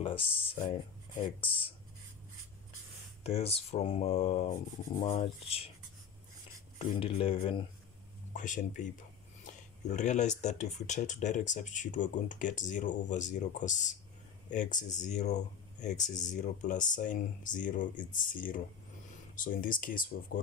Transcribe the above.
Plus sine x. This from March 2011 question paper. You'll realize that if we try to direct substitute, we're going to get 0 over 0 because x is 0, x is 0 plus sine 0 is 0. So in this case, we've got